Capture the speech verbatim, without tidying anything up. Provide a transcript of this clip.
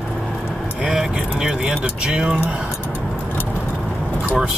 Yeah, getting near the end of June. Of course,